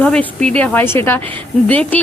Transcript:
স্পিডে হয় সেটা দেখলে।